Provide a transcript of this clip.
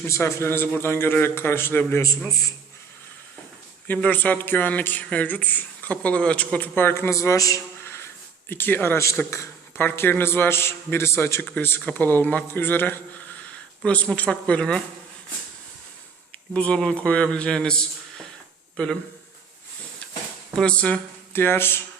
Misafirlerinizi buradan görerek karşılayabiliyorsunuz. 24 saat güvenlik mevcut. Kapalı ve açık otoparkınız var. İki araçlık park yeriniz var. Birisi açık, birisi kapalı olmak üzere. Burası mutfak bölümü. Buzdolabını koyabileceğiniz bölüm. Burası diğer